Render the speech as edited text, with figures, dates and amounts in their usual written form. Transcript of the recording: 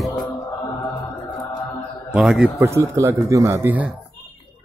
वहाँ की प्रचलित कलाकृतियों में आती है।